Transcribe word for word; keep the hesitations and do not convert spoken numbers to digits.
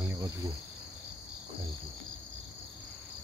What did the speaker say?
해가지고 가야지.